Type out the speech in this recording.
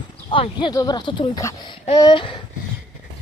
A nie, dobra, to trójka.